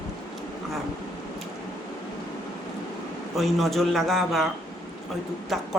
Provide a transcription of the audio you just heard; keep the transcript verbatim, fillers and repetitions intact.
আর ওই নজর লাগা বা ওই টুকটাক।